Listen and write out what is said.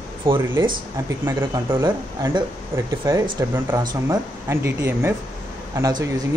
4 relays and PIC microcontroller and rectifier, step down transformer and DTMF, and also using